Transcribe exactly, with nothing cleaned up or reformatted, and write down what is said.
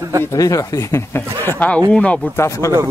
Lì alla fine. Ah, uno ha buttato. Uno.